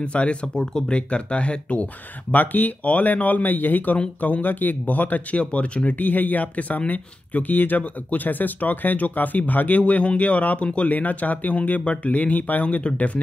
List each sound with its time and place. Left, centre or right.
0.0 s speech: left
2.3 s speech: left